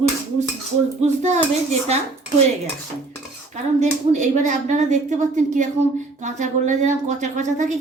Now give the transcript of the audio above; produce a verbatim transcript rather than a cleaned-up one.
বুঝতে হবে যেটা হয়ে গেছে। কারণ দেখুন, এইবারে আপনারা দেখতে পাচ্ছেন কীরকম কাঁচা গোল্লা যেরকম কচা কচা থাকে।